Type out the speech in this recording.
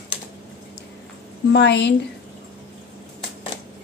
Mind.